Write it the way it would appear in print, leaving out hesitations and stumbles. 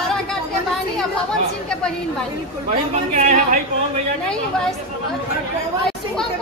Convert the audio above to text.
काराकाट के बानी और पवन सिंह के बहन बानी। बहन बन के आए हैं भाई पवन भैया। नहीं, वैसे। पवन सिंह।